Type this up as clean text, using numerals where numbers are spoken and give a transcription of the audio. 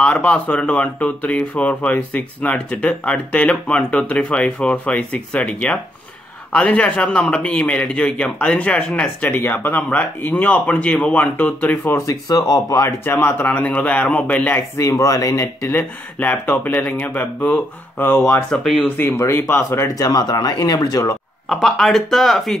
6 password ഉണ്ട്. 1 2 3 4 5 6 എന്ന് അടിച്ചിട്ട് അടുത്തതിലും 1 2 3 5 4 5 6 അടിക്കുക. അതിനുശേഷം നമ്മുടെ ഇമെയിൽ ID ചോദിക്കാം. അതിനുശേഷം നെക്സ്റ്റ് അടിക്കുക. അപ്പോൾ നമ്മുടെ ഇനി ഓപ്പൺ ചെയ്യുമ്പോൾ 1 2 3 4 6 ഓപ്പൺ അടിച്ചാൽ മാത്രമാണ് നിങ്ങൾ വേറെ മൊബൈലിൽ ആക്സസ് ചെയ്യുമ്പോഴോ അല്ലെങ്കിൽ നെറ്റിൽ, ലാപ്ടോപ്പിൽ അല്ലെങ്കിൽ web WhatsApp use ചെയ്യുമ്പോഴോ ഈ പാസ്വേഡ് അടിച്ചാൽ മാത്രമാണ് ഇനേബിൾ ചെയ്യുള്ളൂ. അപ്പോൾ അടുത്ത ഫീച്ചർ.